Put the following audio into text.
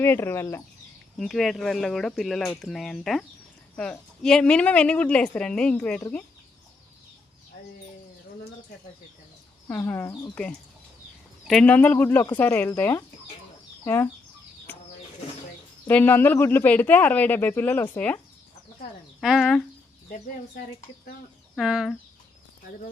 Incubator వల్ల కూడా పిల్లలు అవుతున్నాయంట. మినిమం ఎన్ని గుడ్లు వేస్తారండి ఇంక్యుబేటర్కి? అది 200 కెపాసిటీ అండి. ఆహా, ఓకే. 200 గుడ్లు ఒక్కసారి వెళ్తాయా? 200 గుడ్లు పెడితే 60-70 పిల్లలు వస్తాయా? అట్లా కాదండి. 70 ఒకసారి ఎక్కిస్తాం. అది.